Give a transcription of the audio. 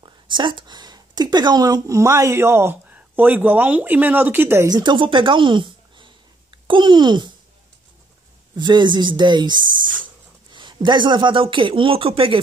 Certo? Tem que pegar um número maior ou igual a 1 e menor do que 10. Então, eu vou pegar 1. Como 1 vezes 10. 10 elevado ao quê? 1 é o que eu peguei.